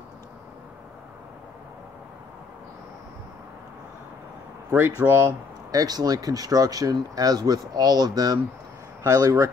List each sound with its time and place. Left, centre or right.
4.6 s speech: right
5.7 s speech: right
9.0 s speech: right